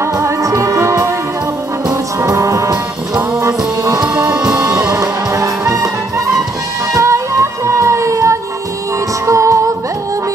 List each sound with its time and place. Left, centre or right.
0.0 s music: right
2.2 s music: right